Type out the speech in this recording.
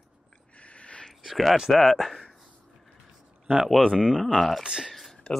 Scratch that. That was not.